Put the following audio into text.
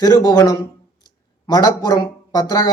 Thirubuvanam, Madapuram